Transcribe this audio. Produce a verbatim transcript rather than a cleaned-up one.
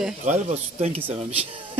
Galiba sütten kesememiş.